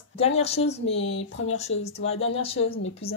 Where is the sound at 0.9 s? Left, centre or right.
Left.